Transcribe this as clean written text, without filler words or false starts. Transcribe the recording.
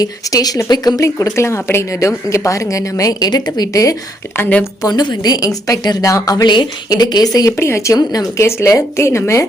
ஸ்டேஷன்ல போய் கம்ப்ளைண்ட் கொடுக்கலாம் அப்படின்னதும், இங்க பாருங்க, நம்ம எடுத்து விட்டு அந்த பொண்ணு வந்து இன்ஸ்பெக்டர் தான், அவளே இந்த கேஸை எப்படியாச்சும் நம்ம கேஸ்ல நம்ம